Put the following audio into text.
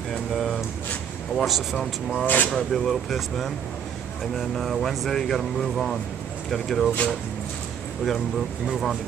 And I'll watch the film tomorrow. I'll probably be a little pissed then. And then Wednesday, you got to move on. Got to get over it, and we got to move on to